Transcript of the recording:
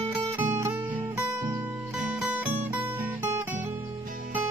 (no speech)